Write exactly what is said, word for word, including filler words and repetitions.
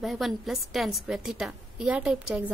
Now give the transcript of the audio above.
By one plus tan square theta. या टाईपच्या.